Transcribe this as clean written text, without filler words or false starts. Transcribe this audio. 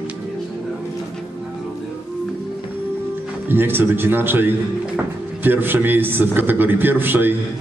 I nie chcę być inaczej. Pierwsze miejsce w kategorii pierwszej.